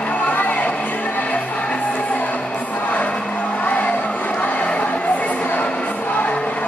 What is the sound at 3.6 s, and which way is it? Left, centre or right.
Music, left.